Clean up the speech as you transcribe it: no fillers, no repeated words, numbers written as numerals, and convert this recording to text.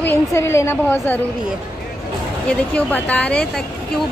इनसे भी लेना बहुत ज़रूरी है। ये देखिए वो बता रहे ताकि वो।